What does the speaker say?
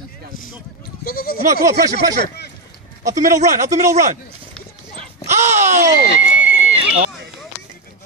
Come on, come on, pressure, pressure. Up the middle run, up the middle run. Oh!